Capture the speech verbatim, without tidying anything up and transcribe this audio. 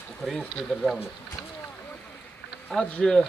Української державності. Адже